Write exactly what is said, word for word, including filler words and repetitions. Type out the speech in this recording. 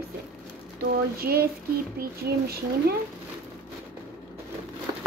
तो ये इसकी पीछे मशीन है।